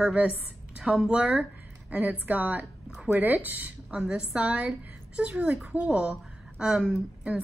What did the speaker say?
Service tumbler, and it's got Quidditch on this side. This is really cool. And